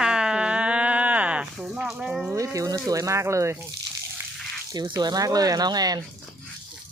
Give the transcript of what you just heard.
ค่ะ สวยมากเลย โอ้ยผิวหนูสวยมากเลย ผิวสวยมากเลยอะน้องแอน